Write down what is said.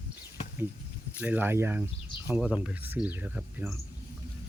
มีหลายๆอย่างเราบ่ต้องไปซื้อแล้วครับพี่น้อง